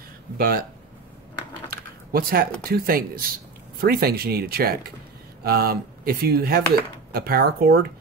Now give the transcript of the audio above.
But three things you need to check. If you have a power cord,